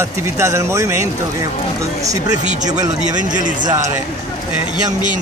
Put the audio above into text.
L'attività del movimento che appunto si prefigge quello di evangelizzare gli ambienti.